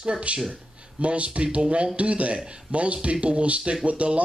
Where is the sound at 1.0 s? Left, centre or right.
Right.